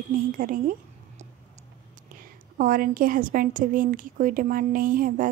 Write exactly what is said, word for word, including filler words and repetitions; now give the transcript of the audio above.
नहीं करेंगी। और इनके हस्बैंड से भी इनकी कोई डिमांड नहीं है, बस।